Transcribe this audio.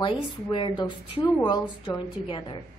Place where those two worlds join together.